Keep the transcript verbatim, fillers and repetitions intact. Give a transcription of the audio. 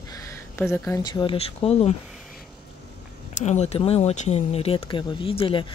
Позаканчивали школу. Вот, и мы очень редко его видели.